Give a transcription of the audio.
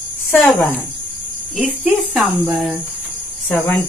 7. Is this number 7?